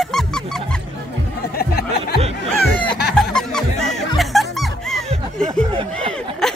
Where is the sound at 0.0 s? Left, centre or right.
Centre.